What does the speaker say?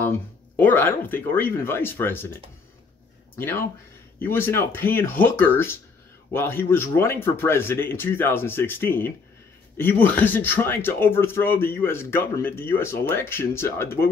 Or I don't think, or even vice president. You know, he wasn't out paying hookers while he was running for president in 2016. He wasn't trying to overthrow the U.S. government, the U.S. elections.